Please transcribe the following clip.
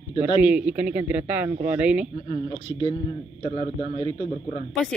Itu Berarti tadi. Ikan-ikan tidak tahan kalau ada ini. Oksigen terlarut dalam air itu berkurang. Pasti.